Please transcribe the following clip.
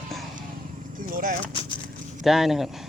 ครึ่งโลได้ไหม ได้นะครับ